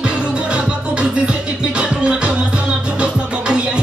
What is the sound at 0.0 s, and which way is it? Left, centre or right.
Music, right.